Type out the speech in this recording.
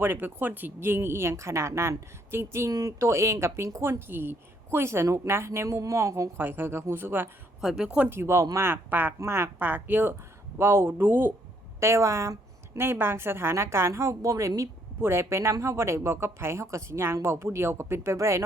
บ่ได้เป็นคนที่หยิ่งอิหยังขนาดนั้น จริงๆ ตัวเองก็เป็นคนที่คุยสนุกนะ ในมุมมองของข้อย ข้อยก็รู้สึกว่าข้อยเป็นคนที่เว้ามาก ปากมาก ปากเยอะ เว้าดุ แต่ว่าในบางสถานการณ์เราบ่ได้มีผู้ใดไปนำ เราบ่ได้เว้ากับไผ เราก็สิย่างเว้าผู้เดียวก็เป็นไปบ่ได้เนาะ